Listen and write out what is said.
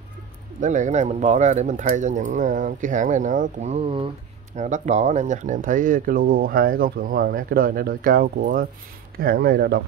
Đáng lẽ cái này mình bỏ ra để mình thay cho những cái hãng này nó cũng đắt đỏ anh em nha. Anh em thấy cái logo hai con phượng hoàng này, cái đời này đời cao của cái hãng này là độc.